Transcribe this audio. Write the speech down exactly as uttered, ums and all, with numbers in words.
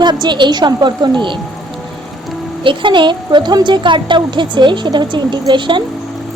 ভাবছে এই সম্পর্ক নিয়ে। এখানে প্রথম যে কার্ডটা উঠেছে সেটা হচ্ছে ইন্টিগ্রেশন।